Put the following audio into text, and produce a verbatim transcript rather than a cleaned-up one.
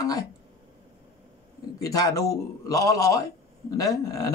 ហើយគេថានោះល្អល្អណា។